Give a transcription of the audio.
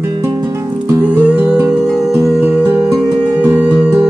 (no speech)